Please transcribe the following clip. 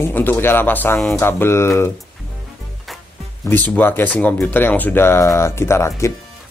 Untuk cara pasang kabel di sebuah casing komputer yang sudah kita rakit.